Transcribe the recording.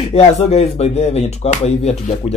Yeah, so guys, by the way, venye tuko hapa hivi hatujakuja.